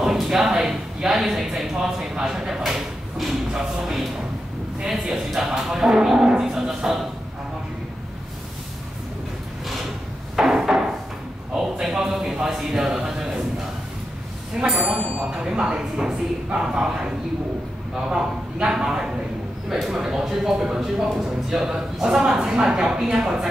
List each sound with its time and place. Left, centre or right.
0.0 s speech: centre
10.3 s a sound: centre
11.7 s speech: centre
14.6 s speech: centre
15.0 s speech: centre